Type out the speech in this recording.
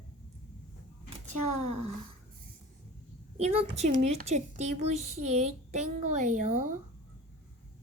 자, 이렇게 뮤체 띠부실 뗀 거예요.